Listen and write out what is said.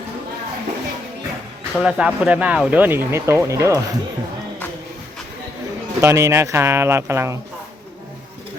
โทรศัพท์ผู้ใดมาเอาเด้อ นี่ในโต๊ะนี่เด้อ ตอนนี้นะคะเรากำลัง